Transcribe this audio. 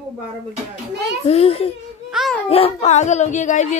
12 बजे। पागल हो गया गाइस।